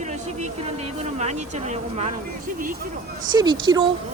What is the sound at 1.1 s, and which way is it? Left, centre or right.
Speech, centre.